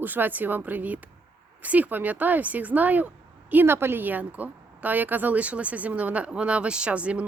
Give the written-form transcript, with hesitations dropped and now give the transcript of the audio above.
У Швецію вам привіт. Всіх пам'ятаю, всіх знаю. Інна Палієнко, та, яка залишилася зі мною, вона весь час зі мною.